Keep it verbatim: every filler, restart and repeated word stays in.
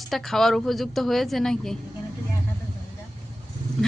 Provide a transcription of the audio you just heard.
খাওয়ার উপযুক্ত হয়েছে নাকি? এখানে একটু এক হাতে ঝোল দাও।